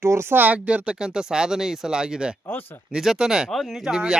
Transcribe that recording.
ವರ್ಷ ಆಗದೆ ಇರ್ತಕ್ಕಂಥ ಸಾಧನೆ ಈ ಸಲ ಆಗಿದೆ. ಹೌದು ಸರ್. ನಿಜ ತಾನೆ? ಹೌದು, ನಿಜ. ನಿಮ್ಗೆ.